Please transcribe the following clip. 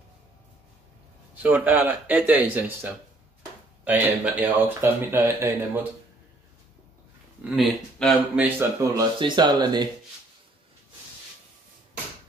Se on täällä eteisessä. Tai en mä tiedä, onks tää mitään eteinen, mut niin, nää mistä tullaan sisälle, niin.